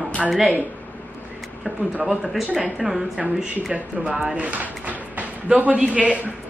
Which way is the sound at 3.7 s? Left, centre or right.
Right.